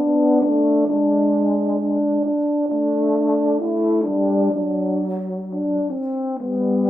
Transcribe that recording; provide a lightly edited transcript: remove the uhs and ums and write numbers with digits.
(no speech)